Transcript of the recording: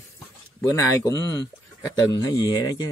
Bữa nay cũng cả tuần hay gì vậy đó chứ.